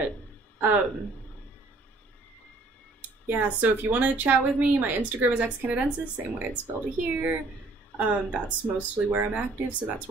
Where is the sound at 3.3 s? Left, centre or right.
Right.